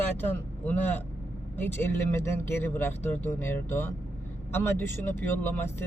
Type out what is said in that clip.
Zaten ona hiç ellemeden geri bıraktırdı Erdoğan. Ama düşünüp yollaması.